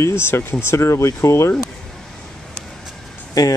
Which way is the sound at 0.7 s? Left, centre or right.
Left.